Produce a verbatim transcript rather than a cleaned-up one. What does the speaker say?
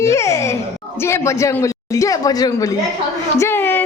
Jai Bajrangbali, Jai Bajrangbali, Jai.